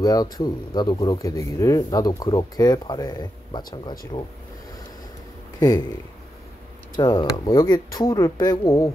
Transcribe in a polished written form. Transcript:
Well too. 나도 그렇게 되기를, 나도 그렇게 바래. 마찬가지로. 오케이. 자, 뭐 여기 to를 빼고.